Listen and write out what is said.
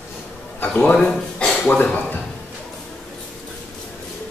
A glória ou a derrota.